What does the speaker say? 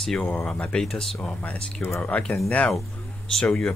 or MyBatis or MySQL. I can now show you a